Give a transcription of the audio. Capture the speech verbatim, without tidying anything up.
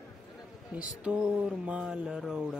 مستور مال روړه.